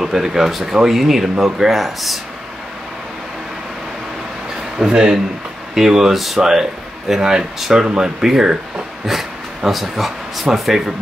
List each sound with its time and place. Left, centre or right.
0.0 s speech: centre
4.7 s speech: centre